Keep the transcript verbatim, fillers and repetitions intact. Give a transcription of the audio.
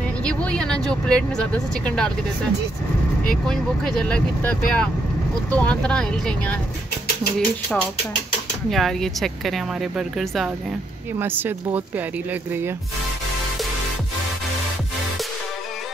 ये वो ही है ना जो प्लेट में ज़्यादा से चिकन डाल के देता है। एक कोई भूखे जला कितना पिया वो तो आंतरा हिल गई हैं। ये शॉप है यार, ये चेक करें हमारे बर्गर्स आ गए हैं। ये मस्जिद बहुत प्यारी लग रही है।